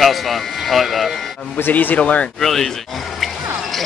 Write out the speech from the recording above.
That was fun. I like that. Was it easy to learn? Really easy.